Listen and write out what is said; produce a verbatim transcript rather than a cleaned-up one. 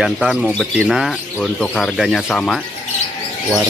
Jantan mau betina untuk harganya sama.